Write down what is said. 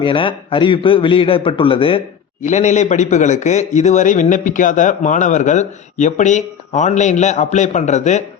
என அறிவிப்பு வெளியிடப்பட்டுள்ளது. இளநிலை படிப்புகளுக்கு இதுவரை விண்ணப்பிக்காத மாணவர்கள் எப்படி ஆன்லைனில் அப்ளை பண்ணுறது?